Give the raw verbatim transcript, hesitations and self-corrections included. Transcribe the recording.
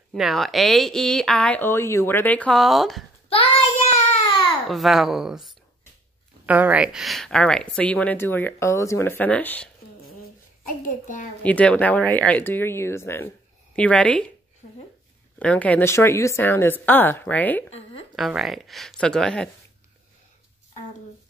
Now, A E I O U, what are they called? Vowels. Vowels. All right. All right. So you wanna do your O's? You wanna finish? Mm-hmm. I did that one. You did with that one, right? All right. Do your U's then. You ready? Mm-hmm. Okay. And the short U sound is uh, right? Uh-huh. All right. So go ahead. Um.